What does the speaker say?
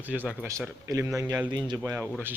Atacağız arkadaşlar. Elimden geldiğince bayağı uğraşacağım.